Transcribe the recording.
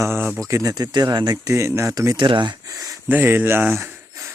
Bukid na tumitira dahil.